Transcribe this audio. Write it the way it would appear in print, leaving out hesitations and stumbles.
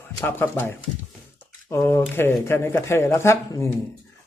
พับเข้าไป โอเค แค่นี้ก็เท่แล้วครับนี่